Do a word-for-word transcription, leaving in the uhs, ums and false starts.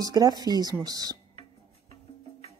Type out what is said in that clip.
Grafismos.